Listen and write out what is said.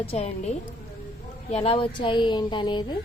వచ్చాయండి. ఎలా వచ్చాయి ఏంటనేది.